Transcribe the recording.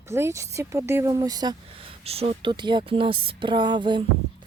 Тепличці подивимося, що тут, як в нас справи.